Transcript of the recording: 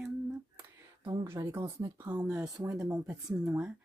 Donc, je vais aller continuer de prendre soin de mon petit minois.